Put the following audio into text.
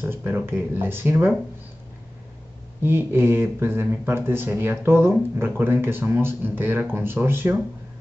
Espero que les sirva. Y pues de mi parte sería todo. Recuerden que somos Integra Consorcio.